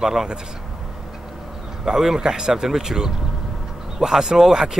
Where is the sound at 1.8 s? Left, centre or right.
Centre.